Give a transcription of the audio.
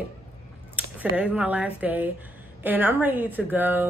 Today's my last day and I'm ready to go.